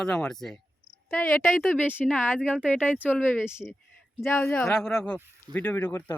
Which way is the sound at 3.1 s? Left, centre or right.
Left.